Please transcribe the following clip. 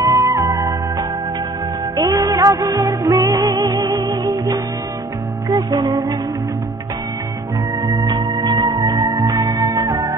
Én azért mégis köszönöm.